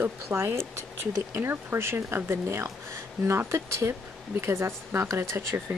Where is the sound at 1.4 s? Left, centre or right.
Right.